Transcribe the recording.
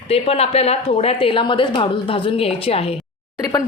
ते पण आपल्याला थोड्या तेलामध्येच भाजून घ्यायचे आहे. तरी पण.